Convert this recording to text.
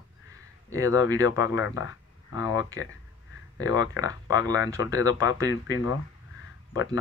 ஏதோ வீடியோ பார்க்கலாம்டா, ஆ ஓகே, ஏ ஓகேடா பார்க்கலான்னு சொல்லிட்டு ஏதோ பார்ப்பீங்க. பட்.